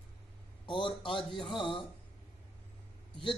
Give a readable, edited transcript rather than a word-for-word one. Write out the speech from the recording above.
और आज यहाँ ये।